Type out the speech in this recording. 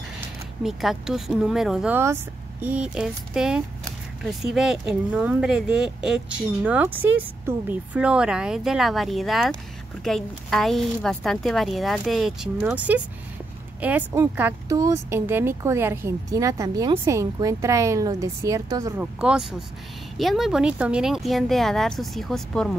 Mi cactus número 2, y este recibe el nombre de Echinopsis tubiflora. Es de la variedad, porque hay bastante variedad de Echinopsis. Es un cactus endémico de Argentina también, se encuentra en los desiertos rocosos y es muy bonito. Miren, tiende a dar sus hijos por